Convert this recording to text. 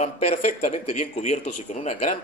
Perfectamente bien cubiertos y con una gran